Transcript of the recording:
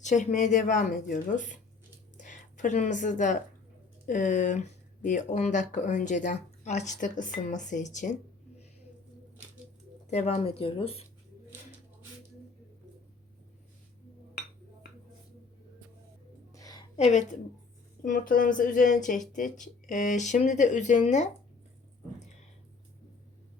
Çekmeye devam ediyoruz. Fırınımızı da bir 10 dakika önceden açtık ısınması için. Devam ediyoruz. Evet, yumurtalarımızı üzerine çektik. Şimdi de üzerine